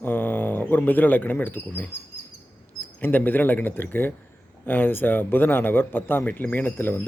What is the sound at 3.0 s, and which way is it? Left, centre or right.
Speech, left.